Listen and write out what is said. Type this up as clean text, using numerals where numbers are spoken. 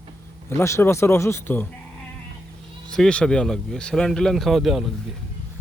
লাস্টের বাচ্চার অসুস্থ, চিকিৎসা দেওয়া লাগবে, স্যালাইন টেলাইন খাওয়া দেওয়া লাগবে।